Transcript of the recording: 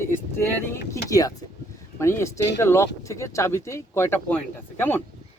স্টিয়ারিংয়ে কী কী আছে, মানে স্টিয়ারিংটা লক থেকে চাবিতেই কয়টা পয়েন্ট আছে, কেমন?